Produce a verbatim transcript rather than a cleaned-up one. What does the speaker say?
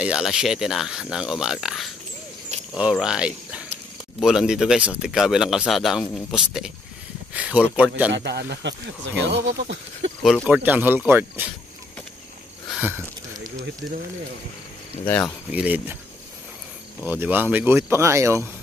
Ay, alas siyete na ng umaga. Alright. Bulan dito guys, oh. Tigkabilang kalsada ang poste. Whole court yan. Dadaan na. Sige, oh. Whole court yan, whole court. May guhit din naman eh. Oh. Dito tayo, gilid. Oh, di ba? May guhit pa nga eh, oh.